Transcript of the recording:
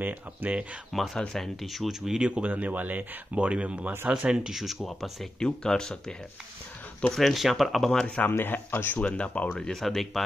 में अपने muscles and tissues, video को बनाने वाले बॉडी में muscles and tissues को वापस से एक्टिव कर सकते हैं। तो फ्रेंड्स यहाँ पर अब हमारे सामने है अश्वगंधा पाउडर। जैसा देख पा